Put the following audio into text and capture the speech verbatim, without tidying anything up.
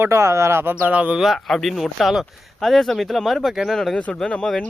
அப்படின்னு விட்டாலும் அதே சமயத்தில் மறுபக்கம் என்ன நடக்குதுன்னு சொல்லிட்டு நம்ம வெண்.